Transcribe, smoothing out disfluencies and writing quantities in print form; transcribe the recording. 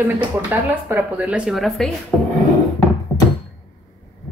Simplemente cortarlas para poderlas llevar a freír.